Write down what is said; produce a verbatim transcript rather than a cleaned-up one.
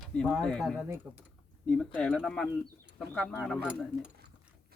นี่มันแตกเนี่ย นี่มันแตกแล้วน้ำมันสำคัญมากน้ำมันน่ะเนี่ย